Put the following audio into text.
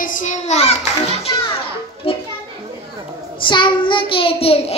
Yaşırlar. Şadlıq edir.